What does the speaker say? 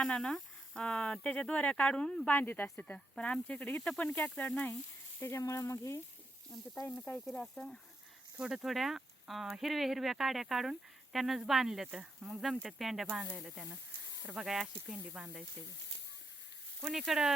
रानानं त्याच्या दोऱ्या काढून बांधित असते. तर पण आमच्या इकडे इथं पण कॅकझाड नाही, त्याच्यामुळं मग ही आमच्या ताईनं काय केलं, असं थोडं थोड्या हिरव्या हिरव्या काड्या काढून त्यानंच बांधल्या, तर मग जमत्यात पेंड्या बांधायला त्यानं. तर बघा, अशी पेंडी बांधायची त्याची कुणीकडं.